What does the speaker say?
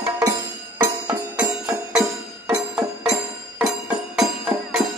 (no speech)